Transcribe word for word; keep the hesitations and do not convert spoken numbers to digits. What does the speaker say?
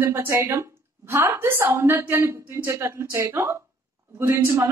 చేయడం, భారతదేశ ఔన్నత్యాన్ని గుర్తించేటట్లు చేయడం గురించి మనం.